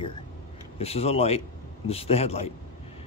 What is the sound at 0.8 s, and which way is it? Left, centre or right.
Speech, centre.